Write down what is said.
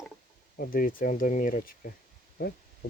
От дивіться, он до мірочка. Да?